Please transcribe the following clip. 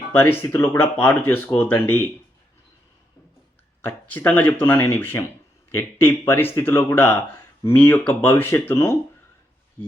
పరిస్థితుల్లో కూడా పాడు చేసుకోవద్దండి. ఖచ్చితంగా చెప్తున్నా నేను ఈ విషయం. ఎట్టి పరిస్థితుల్లో కూడా మీ యొక్క భవిష్యత్తును.